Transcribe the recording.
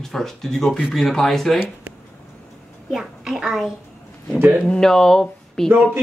First, did you go pee pee in the potty today? Yeah, I. You did? No pee. No.